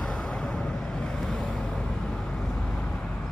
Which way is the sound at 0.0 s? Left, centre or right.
Centre.